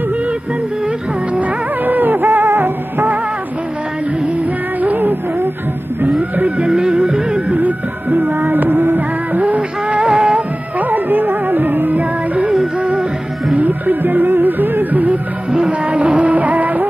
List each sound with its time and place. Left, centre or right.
1.3 s music: right
4.8 s music: right
6.7 s music: centre
7.5 s music: right
10.8 s music: right
13.6 s music: right
15.5 s music: right